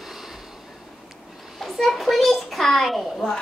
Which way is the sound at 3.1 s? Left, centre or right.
Centre.